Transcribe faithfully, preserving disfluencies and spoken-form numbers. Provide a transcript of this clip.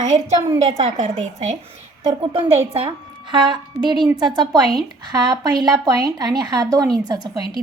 बाहेरच्या मुंड्याचा आकार द्यायचा आहे. तर कुठून द्यायचा? हा दीड इंचाचा पॉईंट, हा पहिला पॉईंट आणि हा दोन इंचाचा पॉईंट.